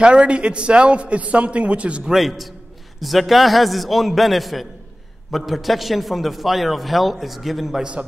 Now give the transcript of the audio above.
Charity itself is something which is great. Zakah has its own benefit, but protection from the fire of hell is given by sadaqah.